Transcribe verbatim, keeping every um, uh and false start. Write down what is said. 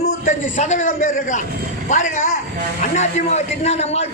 தொண்ணூத்தஞ்சு சதவீதம் பேர் இருக்கிறான். பாருங்க, அதிமுக திட்டினா நம்மால்.